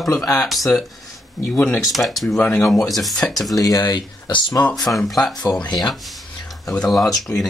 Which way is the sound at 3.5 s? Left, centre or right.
Left.